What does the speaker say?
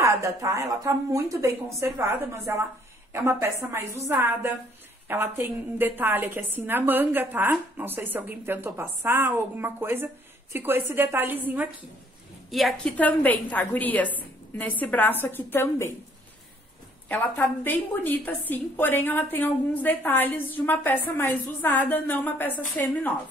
Tá? Ela tá muito bem conservada, mas ela é uma peça mais usada. Ela tem um detalhe aqui assim na manga, tá? Não sei se alguém tentou passar ou alguma coisa. Ficou esse detalhezinho aqui. E aqui também, tá, gurias? Nesse braço aqui também. Ela tá bem bonita assim, porém ela tem alguns detalhes de uma peça mais usada, não uma peça semi-nova.